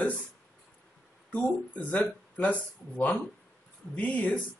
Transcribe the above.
Is 2z plus 1, V is